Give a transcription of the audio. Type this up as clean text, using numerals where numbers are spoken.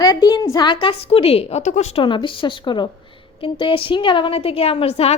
দিন যা কাজ করি অত কষ্ট না, বিশ্বাস করো, কিন্তু এই সিঙ্গারা বানাইতে গিয়ে আমার যা।